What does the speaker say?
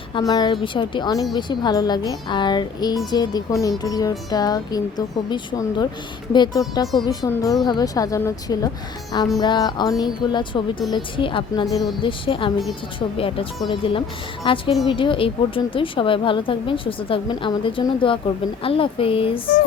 আমার বিষয়টি অনেক বেশি ভালো লাগে। আর এই যে দেখুন ইন্টেরিয়রটা কিন্তু খুবই সুন্দর, ভেতরটা খুবই সুন্দরভাবে সাজানো ছিল। আমরা অনেকগুলা ছবি তুলেছি, আপনাদের উদ্দেশ্যে আমি কিছু ছবি অ্যাটাচ করে দিলাম। আজকের ভিডিও এই পর্যন্তই। সবাই ভালো থাকবেন, সুস্থ থাকবেন, আমাদের জন্য দোয়া করবেন। আল্লাহ হাফেজ।